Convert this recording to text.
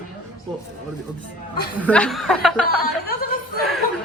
어디 있어?